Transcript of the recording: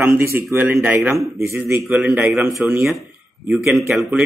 From this equivalent diagram, this is the equivalent diagram shown here, you can calculate.